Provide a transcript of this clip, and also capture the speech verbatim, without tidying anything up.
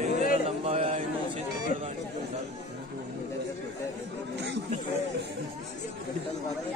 लंबा।